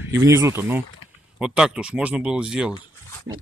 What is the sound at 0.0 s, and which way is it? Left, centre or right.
Speech, centre.